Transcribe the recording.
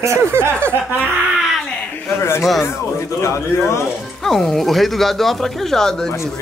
É verdade, mano. O rei do gado deu uma... Não, o rei do gado deu uma fraquejada nisso.